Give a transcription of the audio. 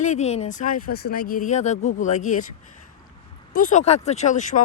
Belediyenin sayfasına gir ya da Google'a gir. Bu sokakta çalışma.